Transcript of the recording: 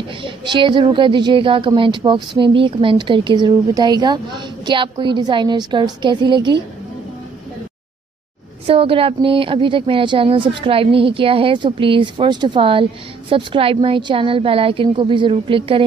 Share ज़रूर कर दीजिएगा। कमेंट बॉक्स में भी कमेंट करके ज़रूर बताइएगा कि आपको ये डिज़ाइनर स्कर्ट्स कैसी लगी। सो अगर आपने अभी तक मेरा चैनल सब्सक्राइब नहीं किया है, so please first of all subscribe my channel, bell icon को भी ज़रूर क्लिक करें।